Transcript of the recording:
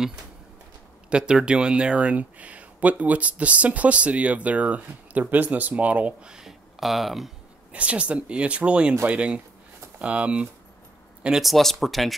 That they're doing there, and what's the simplicity of their business model. It's really inviting, and it's less pretentious.